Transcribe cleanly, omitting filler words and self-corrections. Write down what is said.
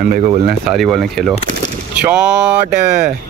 भाई को बोलना है सारी बॉलें खेलो। शॉट है।